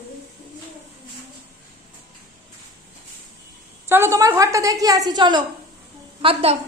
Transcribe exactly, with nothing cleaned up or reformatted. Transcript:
চলো তোমার ঘরটা দেখিয়ে আসি, চলো হাত দাও।